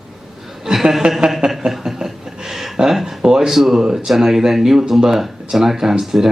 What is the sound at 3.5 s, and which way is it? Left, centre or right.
Speech, centre.